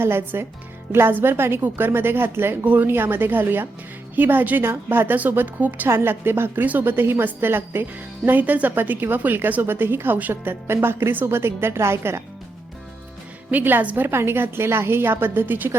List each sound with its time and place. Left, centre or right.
0.0 s a woman's voice: right
13.5 s speech: right